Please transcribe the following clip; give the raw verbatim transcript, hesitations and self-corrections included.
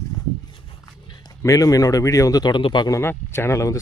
மேலும் என்னோடய வீடியோ வந்து தொடர்ந்து பார்க்கணுன்னா சேனலை வந்து.